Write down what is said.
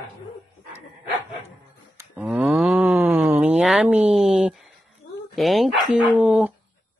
Yummy. Thank you.